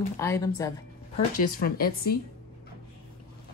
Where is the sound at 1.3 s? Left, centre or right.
Left.